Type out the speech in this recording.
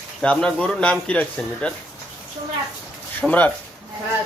তা আপনার গরুর নাম কি রাখছেন এটার? সম্রাট। সম্রাট। হ্যাঁ।